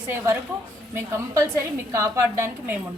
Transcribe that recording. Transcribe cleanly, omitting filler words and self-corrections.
వరకు మేము కంపల్సరీ మీకు కాపాడడానికి మేము.